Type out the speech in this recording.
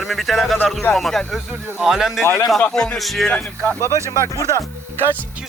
Mermi bitene kadar durmamak. Gel, gel, özür diliyorum. Alem dediğin Alem kahpe olmuş yeğenim. Babacım bak burada kaç 200.